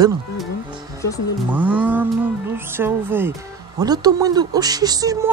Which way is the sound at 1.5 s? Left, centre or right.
Centre.